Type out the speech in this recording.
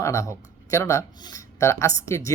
আনা হোক। কেননা তারা আজকে যে